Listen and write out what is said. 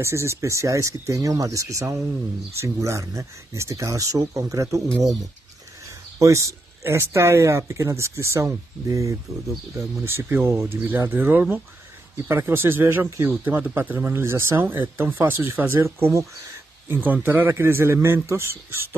Especiais que tenham uma descrição singular, né? Neste caso concreto, um olmo. Pois esta é a pequena descrição do município de Villar del Olmo, e para que vocês vejam que o tema da patrimonialização é tão fácil de fazer como encontrar aqueles elementos.